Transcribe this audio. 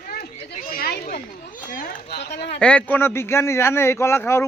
এ কোনো বিজ্ঞানী জানে এই কলা খাওয়ার?